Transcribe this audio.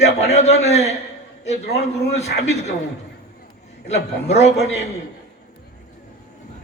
ભણ્યો હતો ને એ દ્રોણ ગુરુને સાબિત કરવું હતું, એટલે ભમરો બની.